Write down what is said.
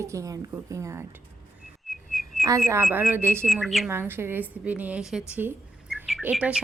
Baking and cooking art. আজ আবারও দেশি মুরগির মাংসের রেসিপি নিয়ে এসেছি। এটা।